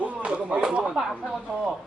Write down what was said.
그거만.